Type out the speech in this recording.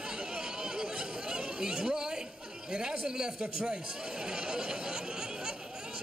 He's right. It hasn't left a trace.